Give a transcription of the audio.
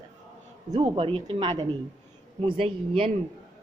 ذو بريق معدني مزين.